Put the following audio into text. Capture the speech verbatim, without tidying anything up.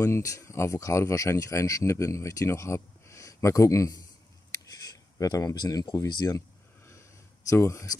Und Avocado wahrscheinlich reinschnippeln, weil ich die noch hab. Mal gucken. Ich werde da mal ein bisschen improvisieren. So, es